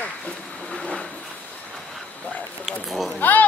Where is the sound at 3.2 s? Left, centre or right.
Left.